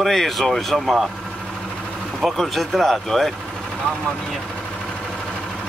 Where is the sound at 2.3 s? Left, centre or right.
Centre.